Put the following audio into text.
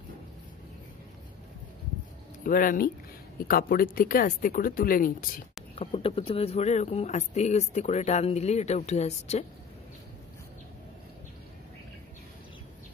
এবার আমি এই কাপড়ের থেকে আস্তে করে তুলে নিচ্ছি। কাপড়টা প্রথমে ধরে এরকম আস্তে আস্তে করে টান দিলেই এটা উঠে আসছে।